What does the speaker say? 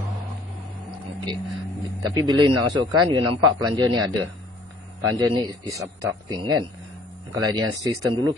Okey. Tapi bila you nak masukkan, you nampak plunger ni ada. Plunger ni is obstructing kan. Kalau dia sistem dulu.